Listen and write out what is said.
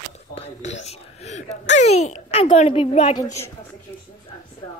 I'm gonna be riding.